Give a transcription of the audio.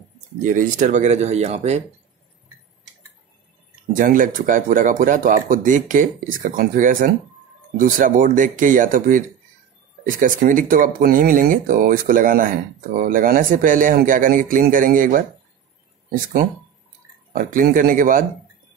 ये रजिस्टर वगैरह जो है यहाँ पे जंग लग चुका है पूरा का पूरा। तो आपको देख के इसका कॉन्फ़िगरेशन दूसरा बोर्ड देख के या तो फिर इसका स्कीमेटिक तो आपको नहीं मिलेंगे, तो इसको लगाना है। तो लगाने से पहले हम क्या करेंगे, क्लीन करेंगे एक बार इसको, और क्लीन करने के बाद।